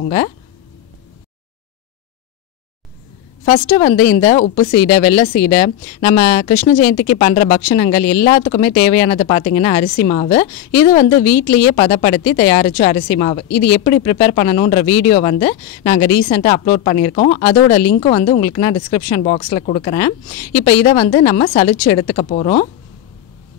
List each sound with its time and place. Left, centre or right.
0.0 s speech: centre
3.4 s a woman's voice: centre